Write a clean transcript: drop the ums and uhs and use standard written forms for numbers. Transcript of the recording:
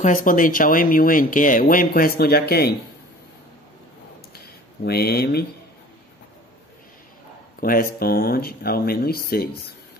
Correspondente ao M e o N, quem é? O M corresponde a quem? O M corresponde ao menos 6.